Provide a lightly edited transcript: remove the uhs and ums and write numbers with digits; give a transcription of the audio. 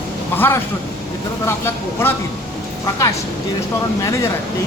महाराष्ट्रातील, म्हणजे खरं तर आपल्या कोकणातील प्रकाश जे रेस्टॉरंट मॅनेजर आहेत ते.